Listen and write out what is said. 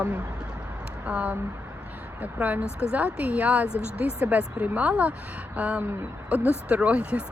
Як правильно сказати, я завжди себе сприймала односторонньо.